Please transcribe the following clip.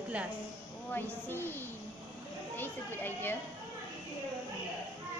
Class. Oh, I see. That is a good idea.